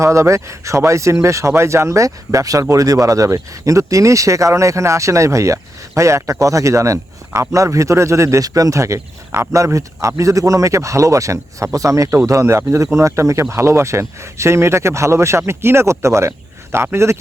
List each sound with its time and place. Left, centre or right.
0.0 s speech: right